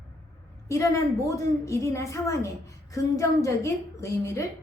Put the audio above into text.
일어난 모든 일이나 상황에 긍정적인 의미를